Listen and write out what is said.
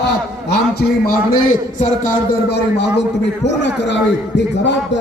आमची मागणी सरकार दरबारी मागून तुम्ही पूर्ण करावी ही जबाबदारी.